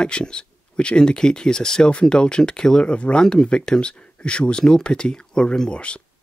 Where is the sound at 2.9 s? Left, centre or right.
Left.